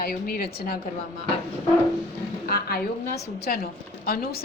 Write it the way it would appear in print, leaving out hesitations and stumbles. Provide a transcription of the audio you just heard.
આયોગની રચના કરવામાં આવી. આ આયોગના સૂચનો.